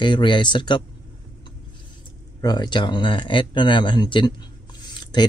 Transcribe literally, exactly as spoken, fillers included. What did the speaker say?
Cái Create Shortcut, rồi chọn add nó ra màn hình chính. Thì.